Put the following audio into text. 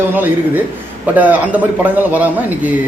இருக்குது. பட் அந்த மாதிரி படங்கள் வராமல் இன்றைக்கி.